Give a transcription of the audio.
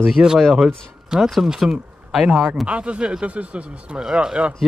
Also hier war ja Holz, ne, zum Einhaken. Ach, das ist das, was man, ja, ja.